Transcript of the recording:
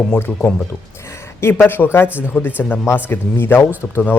Mortal Kombat. І перша локація знаходиться на Masked Meadows, тобто на